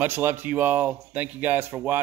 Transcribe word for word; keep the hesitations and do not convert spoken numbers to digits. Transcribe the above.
Much love to you all. Thank you guys for watching.